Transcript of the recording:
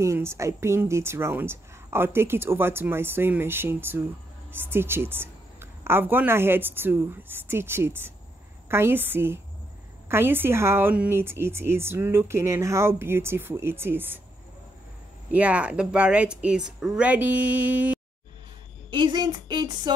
Pins, I pinned it round. I'll take it over to my sewing machine to stitch it. I've gone ahead to stitch it. Can you see? Can you see how neat it is looking and how beautiful it is? Yeah, the barrette is ready. Isn't it so